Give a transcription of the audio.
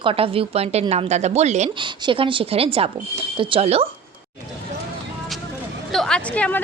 কটা ভিউ পয়েন্টের নাম দাদা বললেন, সেখানে সেখানে যাব। তো চলো। তো আজকে আমাদের।